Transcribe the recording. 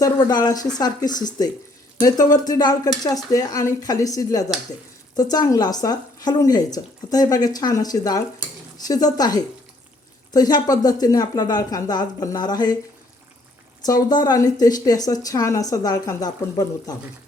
सर्व डाळ अशी सारखी शिजते, नाही तर वरती डाळ कच्ची असते आणि खाली शिजल्या जाते. तर चांगला असा हलवून घ्यायचं. आता हे बघा, छान अशी डाळ शिजत आहे. तर ह्या पद्धतीने आपला डाळ कांदा आज बनणार आहे. चवदार आणि टेस्टी असा छान असा डाळ कांदा आपण बनवत आहोत.